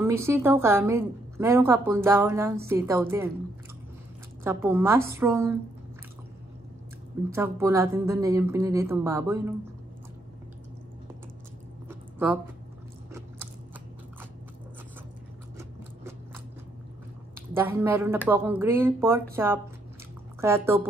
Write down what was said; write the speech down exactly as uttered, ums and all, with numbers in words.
May sitaw ka, may, meron ka pong dahon ng sitaw din. Sa po mushroom. Ang tawag po natin doon na yung pinilitong baboy, no? Top. Dahil meron na po akong grilled pork chop, kaya to po.